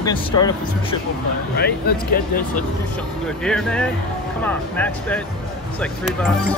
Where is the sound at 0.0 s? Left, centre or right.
Centre.